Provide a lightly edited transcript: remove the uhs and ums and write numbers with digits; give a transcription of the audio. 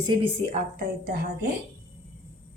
ಬಿಸಿ ಬಿಸಿ ಆಗ್ತಾ ಇದ್ದ ಹಾಗೆ.